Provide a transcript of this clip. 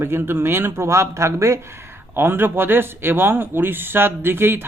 কিন্তু মেন প্রভাব থাকবে অন্ধ্রপ্রদেশ এবং উড়িষ্যার দিকেই।